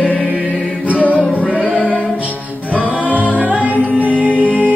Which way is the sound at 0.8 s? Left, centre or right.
Right.